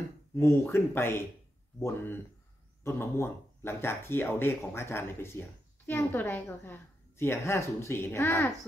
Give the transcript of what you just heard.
งูขึ้นไปบนต้นมะม่วง หลังจากที่เอาเลขของพระอาจารย์เนี่ยไปเสี่ยง เสี่ยงตัวใดก็ค่ะ เสี่ยง 504 เนี่ยครับ